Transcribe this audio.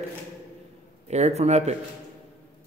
Eric from Epic.